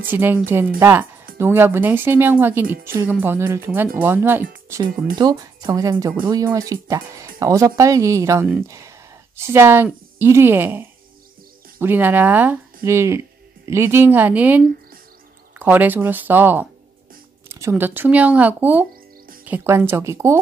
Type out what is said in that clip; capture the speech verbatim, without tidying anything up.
진행된다. 농협은행 실명확인 입출금 번호를 통한 원화 입출금도 정상적으로 이용할 수 있다. 어서 빨리 이런 시장 일 위에 우리나라를 리딩하는 거래소로서 좀 더 투명하고 객관적이고.